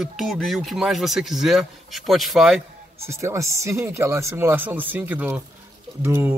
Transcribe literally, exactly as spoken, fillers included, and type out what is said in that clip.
YouTube e o que mais você quiser, Spotify, sistema Sync, a simulação do Sync do, do